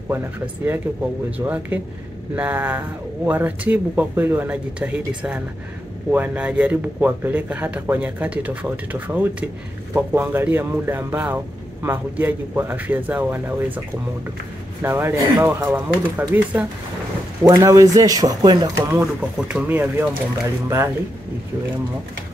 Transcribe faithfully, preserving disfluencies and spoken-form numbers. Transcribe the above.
Kwa nafasi yake, kwa uwezo wake, na waratibu kwa kweli wanajitahidi sana, wanajaribu kuwapeleka hata kwa nyakati tofauti tofauti kwa kuangalia muda ambao mahujaji kwa afya zao wanaweza kumudu, na wale ambao hawamudu kabisa wanawezeshwa kwenda kumudu kwa kutumia vyombo mbalimbali ikiwemo.